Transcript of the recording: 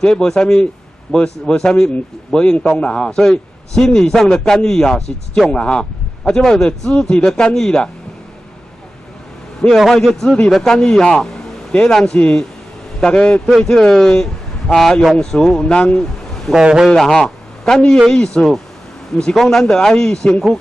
这无啥物，无啥物毋无应当啦吼。所以心理上的干预啊是一种啦吼，啊，这摆就是肢体的干预啦。你会发现这肢体的干预吼，第一人是大家对这个用词毋通误会啦吼。干预的意思，毋是讲咱著爱去身躯。